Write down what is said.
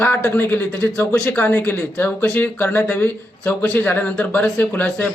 का अटक नाही केली? त्याची चौकशी का नाही केली? चौकशी करण्यात यावी. चौकशी झाल्यानंतर बरेचसे खुलासे.